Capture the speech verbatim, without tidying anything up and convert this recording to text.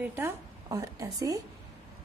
बेटा, और ऐसे।